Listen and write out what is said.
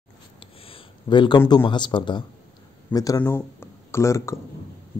Welcome to Mahaspardha. मित्रांनो, clerk.